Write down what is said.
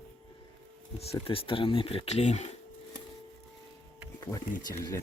С этой стороны приклеим уплотнитель для